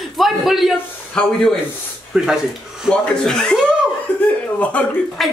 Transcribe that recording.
Vai, Bolivia. How are we doing? Pretty spicy. Walk us.